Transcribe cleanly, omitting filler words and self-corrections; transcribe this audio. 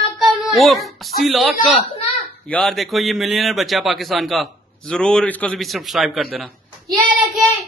वो 80 लाख का। यार देखो, ये मिलियनर बच्चा है पाकिस्तान का, जरूर इसको भी सब्सक्राइब कर देना। ये देखें।